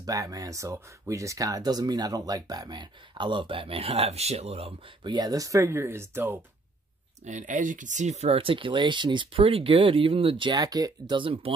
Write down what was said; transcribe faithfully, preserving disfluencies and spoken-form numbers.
Batman, so we just kind of, doesn't mean I don't like Batman. I love Batman. I have a shitload of them. But yeah, this figure is dope. And as you can see for articulation, he's pretty good. Even the jacket doesn't bunch.